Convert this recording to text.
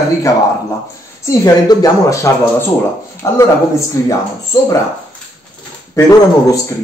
Ricavarla. Significa che dobbiamo lasciarla da sola. Allora come scriviamo? Sopra, per ora non lo scrivo.